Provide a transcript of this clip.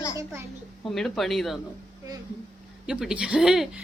മമ്മിയുടെ പണി ഇതാന്നോ? ഈ പിടിക്കല്ലേ.